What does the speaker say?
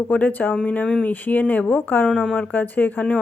করে চাউমিন আমি মিশিয়ে নেব, কারণ আমার কাছে এখানে।